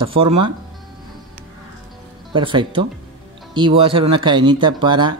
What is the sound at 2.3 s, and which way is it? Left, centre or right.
Speech, centre.